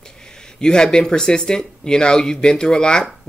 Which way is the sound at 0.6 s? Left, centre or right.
Centre.